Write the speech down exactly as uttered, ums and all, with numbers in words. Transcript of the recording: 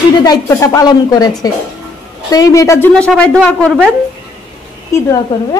দায়িত্বটা পালন করেছে। তো এই মেয়েটার জন্য সবাই দোয়া করবেন। কি দোয়া করবেন?